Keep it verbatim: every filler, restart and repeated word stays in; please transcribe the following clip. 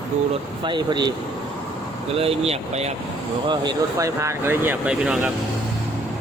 ดูรถไฟพอดี ก็เลยเงียบไปครับผมก็เห็นรถไฟผ่านก็เลยเงียบไปพี่น้องครับ